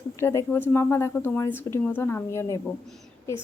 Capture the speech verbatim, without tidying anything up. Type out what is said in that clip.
স্কুটিটা দেখে বলছে, মামা দেখো তোমার স্কুটির মতন আমিও নেবো।